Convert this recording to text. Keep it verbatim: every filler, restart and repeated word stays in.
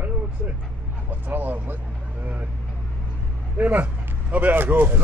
I would say. What thriller, like? Uh, hey man, I better go.